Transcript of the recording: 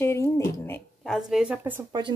Cheirinho nele, né? Às vezes a pessoa pode